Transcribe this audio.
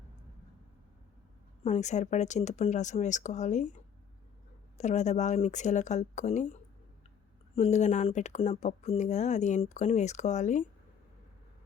మనకి సరిపడా చింతపండు రసం వేసుకోవాలి. తర్వాత బాగా మిక్సీలో కలుపుకొని ముందుగా నానబెట్టుకున్న పప్పు ఉంది కదా, అది ఎనుపుకొని వేసుకోవాలి.